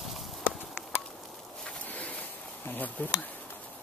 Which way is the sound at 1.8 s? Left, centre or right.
Left.